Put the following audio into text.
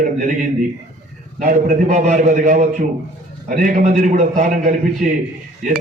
జరిగింది. నాడు ప్రతిభా భారతి కావచ్చు, అనేక మందిని కూడా స్థానం కల్పించి.